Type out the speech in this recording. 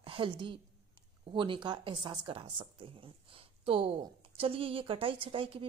Healthy होने का एहसास करा सकते हैं। तो चलिए ये कटाई छटाई की भी।